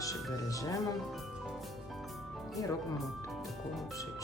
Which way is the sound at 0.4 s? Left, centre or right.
Centre.